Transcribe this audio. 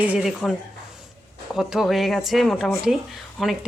এই যে দেখুন কত হয়ে গেছে, মোটামুটি অনেকটা।